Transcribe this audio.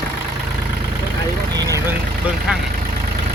นี่เบิ่งข้าง